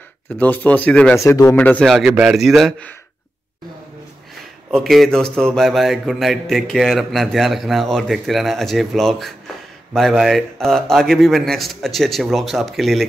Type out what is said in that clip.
ते दोस्तों, असी ते वैसे 2 मिनट असें आके बैठ जीदा। ओके दोस्तों, bye bye, good night, take care, अपना ध्यान रखना और देखते रहना अजय vlog. Bye bye. आगे भी मैं नेक्स्ट अच्छे अच्छे व्लॉग्स आपके लिए लेकर।